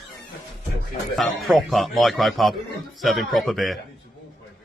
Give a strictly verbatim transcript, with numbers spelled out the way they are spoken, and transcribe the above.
A proper micro pub serving proper beer.